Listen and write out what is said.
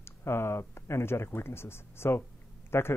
Energetic weaknesses. So that could